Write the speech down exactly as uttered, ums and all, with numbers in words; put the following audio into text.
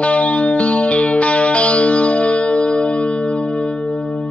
(no speech)